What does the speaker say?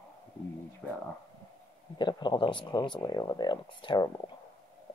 Easy better. You gotta put all those clothes away over there. It looks terrible.